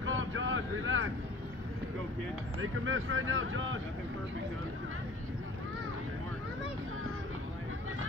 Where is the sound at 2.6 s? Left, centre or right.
Right.